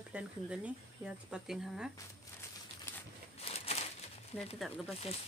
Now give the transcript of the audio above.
Plain kinggni ia chipatenga anga. Iade dal·gipa size.